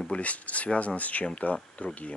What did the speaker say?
Были связаны с чем-то другим.